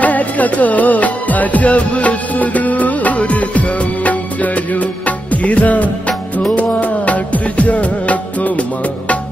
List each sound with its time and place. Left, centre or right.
0.0 s music: left